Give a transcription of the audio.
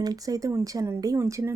Minutes అయితే ఉంచానండి. ఉంచిన.